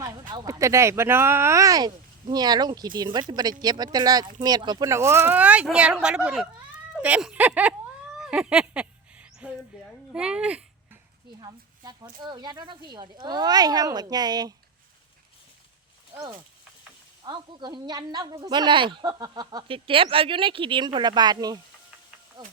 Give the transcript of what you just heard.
มันเอา จะได้บ่น้อยเหียลงขี้ดินบ่สิบ่ได้เจ็บเอาแต่ละเม็ดบ่พุ่นน่ะโอ้ยเหียลงบ่ละพุ่นเต็ม พี่หำยัดคนเออยัดแล้วทั้งพี่ก่อนดิเออ โอ้ยห้ำหมดใหญ่ เออเอากูก็ยันนะกูก็ บ่ได้สิเจ็บเอาอยู่ในขี้ดินพุ่นละบาทนี่ เออ